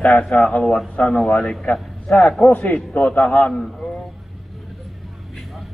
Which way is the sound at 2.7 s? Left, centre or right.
Left.